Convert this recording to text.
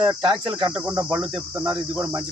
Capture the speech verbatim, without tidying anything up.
ట్యాక్సీలు కట్టకుండా బళ్ళు తిప్పుతున్నారు. ఇది కూడా మంచి.